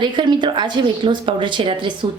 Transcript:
ખરેખર મિત્રો, આ જે weight loss powder છે, રાત્રે.